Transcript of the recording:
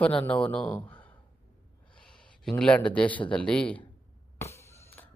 ಅನ್ನೋವನು England ದೇಶದಲ್ಲಿ.